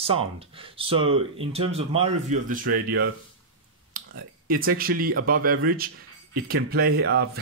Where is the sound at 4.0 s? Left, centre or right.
Right.